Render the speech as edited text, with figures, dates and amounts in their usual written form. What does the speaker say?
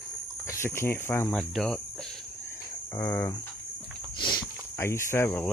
Because I can't find my ducks. I used to have a